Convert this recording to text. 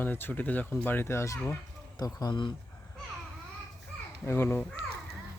ছুটিতে যখন বাড়িতে আসব তখন এগুলো।